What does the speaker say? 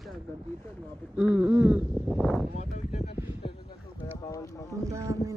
Hanggang dito, lumapit. Tumatawid dyan dito, kaya bawal mag Ang dami.